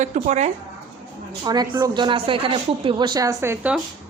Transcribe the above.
একটু পরে অনেক লোকজন আছে এখানে, ফুপ্পি বসে আছে। এই তো।